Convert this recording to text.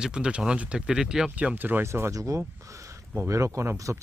집분들 전원주택들이 띄엄띄엄 들어와 있어가지고 뭐 외롭거나 무섭지.